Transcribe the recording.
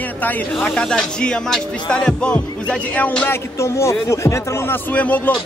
Aí a cada dia mais freestyle é bom. O Zed é um leque tomofo, entrando na sua hemoglobina.